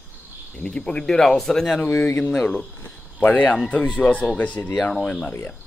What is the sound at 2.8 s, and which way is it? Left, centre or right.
Speech, left.